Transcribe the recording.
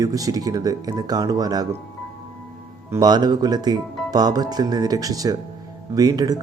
ഉപയോഗിച്ചിരിക്കുന്നത് എന്ന് കാണുവാനാകും. മാനവകുലത്തെ പാപത്തിൽ നിന്ന് രക്ഷിച്ച് വീണ്ടെടുക്കും.